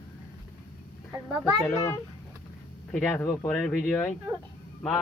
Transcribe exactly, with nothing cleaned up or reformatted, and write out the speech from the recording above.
তো চলো, ফিরে আসবো পরের ভিডিওয়।